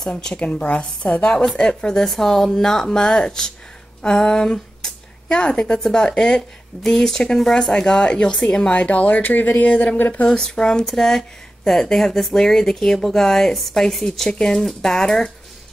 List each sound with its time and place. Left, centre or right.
0.1 s a woman's voice: centre
1.6 s speech: centre
8.7 s speech: left
9.7 s a woman's voice: left
9.9 s speech: left
10.2 s speech: centre